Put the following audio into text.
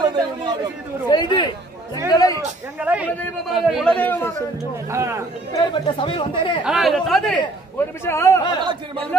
செய்து எங்களை குலதெய்வமாக பேர்பட்ட சபையில் வந்தேனே. ஒரு நிமிஷம்.